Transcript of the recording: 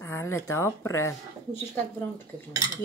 Ale dobre. Musisz tak w rączkę wziąć.